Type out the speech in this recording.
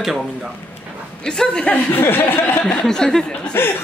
きゃもうみんな。嘘だよ。嘘ですよ。